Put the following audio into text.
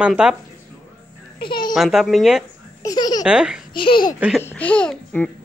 Mantap. Mantap mie-nya. Hah?